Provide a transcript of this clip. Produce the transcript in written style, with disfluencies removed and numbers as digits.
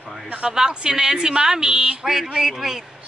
Naka-vaccine na yan si Mami. Wait, wait, wait.